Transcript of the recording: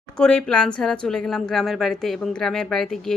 করেই প্ল্যান ছাড়া চলে গেলাম গ্রামের বাড়িতে এবং গ্রামের বাড়িতে গিয়ে।